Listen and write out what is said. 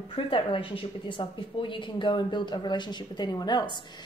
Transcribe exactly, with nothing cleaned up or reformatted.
Improve that relationship with yourself before you can go and build a relationship with anyone else.